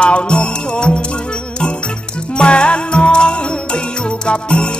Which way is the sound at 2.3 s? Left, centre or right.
Left.